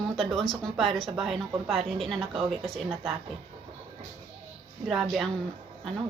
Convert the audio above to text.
Pumunta doon sa kumpare, sa bahay ng kumpare, hindi na nakauwi kasi inatake. Grabe ang ano.